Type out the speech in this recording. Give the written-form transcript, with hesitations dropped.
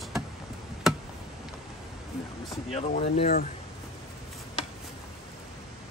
Now, let me see the other one in there.